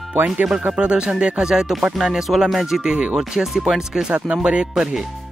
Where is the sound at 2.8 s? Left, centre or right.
Right.